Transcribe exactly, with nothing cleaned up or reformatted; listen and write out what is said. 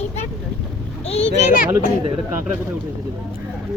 এই যে ভালো জিনিস দেখ, এটা কাঁকড়া কোথায় উঠে এসেছে।